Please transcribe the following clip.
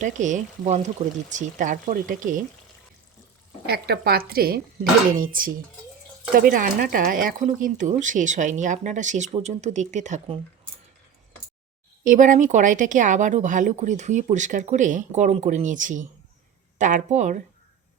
এটাকে বন্ধ করে দিচ্ছি। তারপর এটাকে একটা পাত্রে ঢেলে নিচ্ছি। তবে রান্নাটা এখনও কিন্তু শেষ হয়নি, আপনারা শেষ পর্যন্ত দেখতে থাকুন। এবার আমি কড়াইটাকে আবারও ভালো করে ধুয়ে পরিষ্কার করে গরম করে নিয়েছি। তারপর